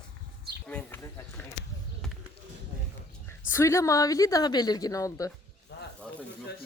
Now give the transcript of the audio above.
Mendille kaçmayın. Suyla mavili daha belirgin oldu. Zaten.